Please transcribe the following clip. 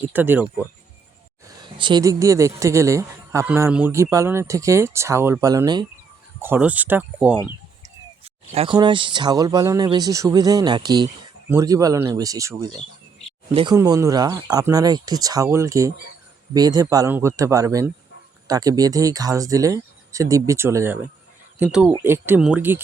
ইত্যাদির ওপর। সেই দিক দিয়ে দেখতে গেলে আপনার মুরগি পালনের থেকে ছাগল পালনে খরচটা কম। এখন আসি ছাগল পালনে বেশি সুবিধে নাকি মুরগি পালনে বেশি সুবিধে। দেখুন বন্ধুরা, আপনারা একটি ছাগলকে বেঁধে পালন করতে পারবেন, তাকে বেঁধেই ঘাস দিলে সে দিব্যি চলে যাবে। কিন্তু একটি মুরগিকে।